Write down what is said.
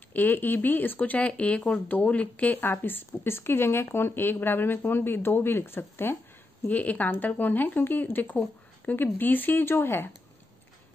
AEB, इसको चाहे 1 और 2 लिख के आप इसकी जगह कोण 1 बराबर में कोण भी 2 भी लिख सकते हैं। ये एकांतर कोण है क्योंकि देखो, क्योंकि BC जो है